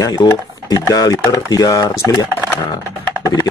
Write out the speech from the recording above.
itu 3 liter 300 ml ya. Nah, lebih dikit.